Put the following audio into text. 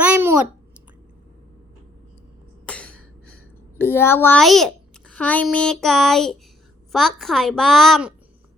ไม่หมด เหลือไว้ให้แม่ไก่ฟักไข่บ้าง